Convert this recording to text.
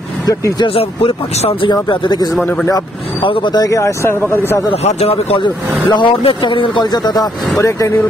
जो टीचर्स हैं पूरे पाकिस्तान से यहाँ पे आते थे किसी ज़माने में पढ़ने। अब आपको पता है कि आहिस्ता आहिस्ता वक्त के साथ साथ हर जगह पे कॉलेज, लाहौर में एक टेक्निकल कॉलेज आता था और एक टेक्निकल।